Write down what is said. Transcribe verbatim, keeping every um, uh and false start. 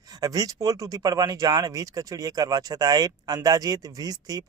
વીજ પોલ તૂટી પડવાની જાણ વીજ કચેરીએ કરવા છતાંય અંદાજિત વીસથી